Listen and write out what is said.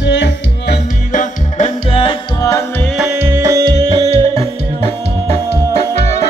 Conmigo, vente conmigo.